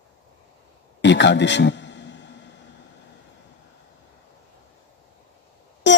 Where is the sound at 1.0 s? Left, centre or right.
Left.